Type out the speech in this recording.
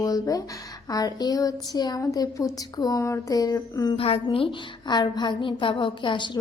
বলবে। আর এ হচ্ছে আমাদের পুচকু, আমাদের ভাগ্নি, আর ভাগ্নির বাবা ওকে আশীর্বাদ।